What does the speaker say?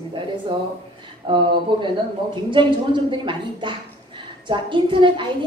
그래서 보면은 뭐 굉장히 좋은 점들이 많이 있다. 자, 인터넷.